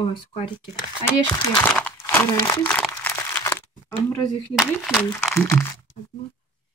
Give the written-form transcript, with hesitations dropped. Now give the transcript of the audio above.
Ой, сухарики. Орешки арахис. А мы разве их не две взяли? Одну.